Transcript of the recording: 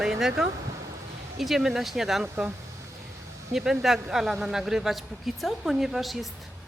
Kolejnego. Idziemy na śniadanko. Nie będę Alana nagrywać póki co, ponieważ jest